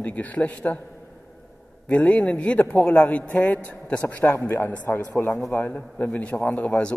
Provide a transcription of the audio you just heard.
Die Geschlechter. Wir lehnen jede Polarität, deshalb sterben wir eines Tages vor Langeweile, wenn wir nicht auf andere Weise.